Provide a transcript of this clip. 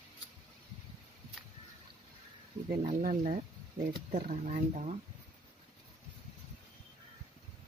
இது நல்லா இல்லை, இதை எடுத்துடுறேன், வேண்டாம்.